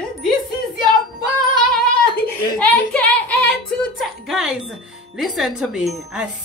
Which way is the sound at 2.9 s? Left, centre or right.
Centre.